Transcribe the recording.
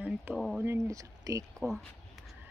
또 오는 녀석도 있고.